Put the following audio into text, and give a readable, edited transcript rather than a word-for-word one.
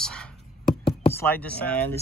Slide this out. And